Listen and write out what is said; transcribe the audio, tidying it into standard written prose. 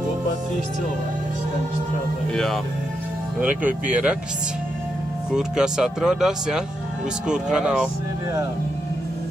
Kopā trīs cilvēki skaņi strādā. Jā. Nu, re, ko ir pieraksts, kur kas atrodas, ja? Uz kur kanālu. Tas ir, jā.